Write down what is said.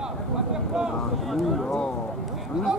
Lungo.